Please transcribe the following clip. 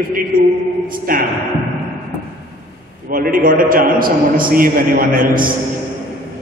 52 stamp. You've already got a chance. I'm going to see if anyone else.